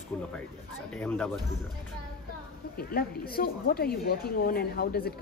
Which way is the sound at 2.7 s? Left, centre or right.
Left.